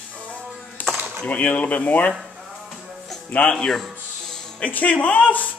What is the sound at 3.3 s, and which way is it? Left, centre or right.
Speech, left.